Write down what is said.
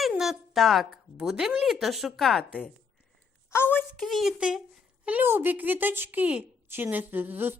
Так, будем літо шукати. А ось квіти, любі квіточки, чи не